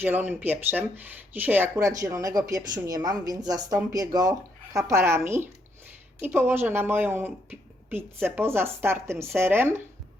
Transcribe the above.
Zielonym pieprzem. Dzisiaj akurat zielonego pieprzu nie mam, więc zastąpię go kaparami i położę na moją pizzę poza startym serem.